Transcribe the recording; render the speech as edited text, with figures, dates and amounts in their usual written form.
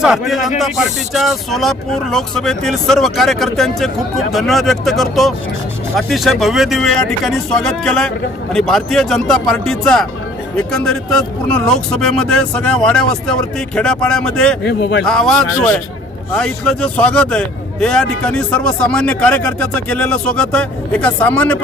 भारतीय जनता पार्टीच्या सोलापूर लोकसभेतील सर्व कार्यकर्त्यांचे खूप खूप धन्यवाद व्यक्त करतो. अतिशय भव्य दिव्य या ठिकाणी स्वागत केलंय आणि भारतीय जनता पार्टीचा एकंदरीतच पूर्ण लोकसभेमध्ये सगळ्या वाड्या वस्त्यावरती, खेड्यापाड्यामध्ये हा आवाज जो आहे, हा इथलं जे स्वागत आहे, हे या ठिकाणी सर्वसामान्य कार्यकर्त्याचं केलेलं स्वागत आहे. एका सामान्य.